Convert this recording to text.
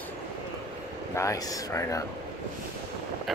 Nice right now.